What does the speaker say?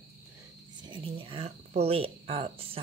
Setting out fully outside.